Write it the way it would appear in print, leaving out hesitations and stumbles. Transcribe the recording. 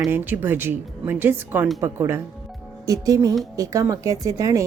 दाण्यांची भजी म्हणजेच कॉर्न पकोडा. इथे मी एका मक्याचे दाणे.